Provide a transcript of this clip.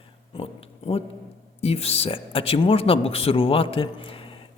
От і все. А чи можна буксирувати?